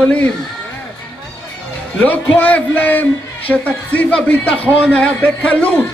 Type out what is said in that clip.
לא כואב להם שתקציב הביטחון היה בקלות.